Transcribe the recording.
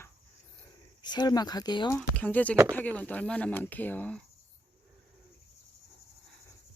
세월만 가게요. 경제적인 타격은 또 얼마나 많게요.